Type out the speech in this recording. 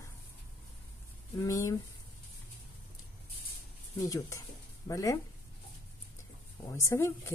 Mi yute, ¿vale? Hoy, ¿saben qué?